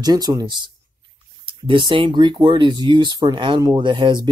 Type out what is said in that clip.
Gentleness. This same Greek word is used for an animal that has